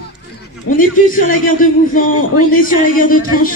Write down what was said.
On n'est plus sur la guerre de mouvement, on est sur la guerre de tranchées.